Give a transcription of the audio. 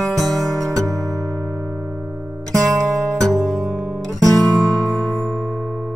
(no speech)